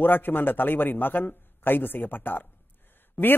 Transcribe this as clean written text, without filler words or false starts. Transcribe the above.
ஊராட்சி மன்ற தலைவரின் மகன் கைது செய்யப்பட்டார்.